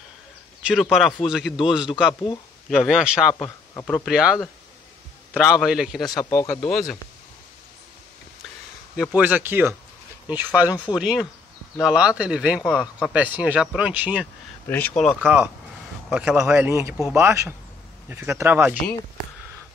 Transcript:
Tira o parafuso aqui 12 do capu, já vem a chapa apropriada. Trava ele aqui nessa porca 12. Depois aqui, ó, a gente faz um furinho na lata, ele vem com a pecinha já prontinha pra gente colocar, ó, com aquela arruelinha aqui por baixo, já fica travadinho.